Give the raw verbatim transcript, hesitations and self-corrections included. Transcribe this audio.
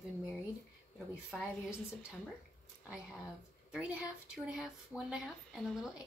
Been married. It'll be five years in September. I have three and a half, two and a half, one and a half, and a little